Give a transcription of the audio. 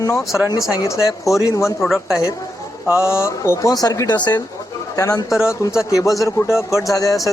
सरांनी सांगितलं आहे, 4 in 1 product आहेत. ओपन सर्किट असेल, त्यानंतर तुमचा केबल जर कुठं कट झाले असेल.